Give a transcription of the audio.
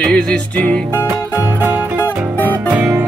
Desistir.